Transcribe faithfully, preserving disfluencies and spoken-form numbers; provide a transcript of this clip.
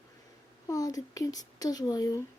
아, 느낌 진짜 좋아요.